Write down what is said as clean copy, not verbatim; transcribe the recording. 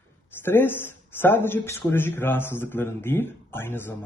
Stres sadece psikolojik rahatsızlıkların değil, aynı zamanda